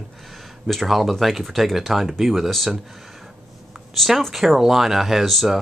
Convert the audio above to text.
Mr. Hollibon, thank you for taking the time to be with us. And South Carolina has